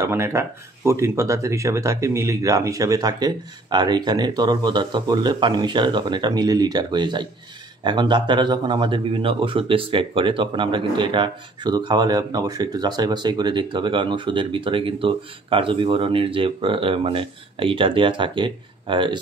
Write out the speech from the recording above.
মানে এটা কঠিন পদার্থের হিসাবে থাকে, মিলিগ্রাম হিসাবে থাকে। আর এইখানে তরল পদার্থ পড়লে পানি মিশালে তখন এটা মিলিলিটার হয়ে যায়। এখন ডাক্তাররা যখন আমাদের বিভিন্ন ওষুধ প্রেসক্রাইব করে তখন আমরা কিন্তু এটা শুধু খাওয়ালে অবশ্যই একটু যাচাই বাছাই করে দেখতে হবে, কারণ ওষুধের ভিতরে কিন্তু কার্যবিবরণীর যে মানে এইটা দেয়া থাকে।